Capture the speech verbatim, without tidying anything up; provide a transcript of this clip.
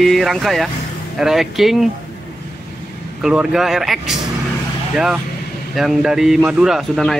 Rangka ya, R X King keluarga R X ya, yang dari Madura sudah naik.